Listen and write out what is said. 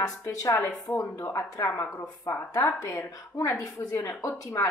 Speciale fondo a trama groffata per una diffusione ottimale.